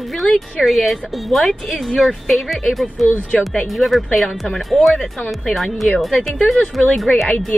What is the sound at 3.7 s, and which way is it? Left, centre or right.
A woman's voice, centre.